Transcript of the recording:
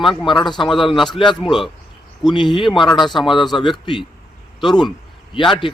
मराठा समाजाला नसल्याचमुळं कुणीही मराठा समाजाचा व्यक्ती तरुण या ठिकाणी.